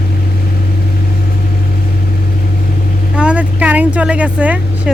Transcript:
আমাদের কারেন্ট চলে গেছে।